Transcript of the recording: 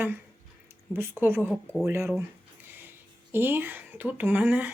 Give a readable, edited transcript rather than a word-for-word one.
Бускового кольору. І тут у мене.